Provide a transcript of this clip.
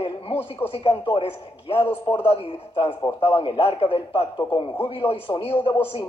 Músicos y cantores, guiados por David, transportaban el arca del pacto con júbilo y sonido de bocina.